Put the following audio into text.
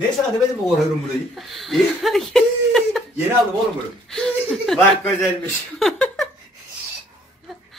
Ne sana demedim mi korkuyorum bunu? Yeni aldım oğlum bunu. Bak güzelmiş.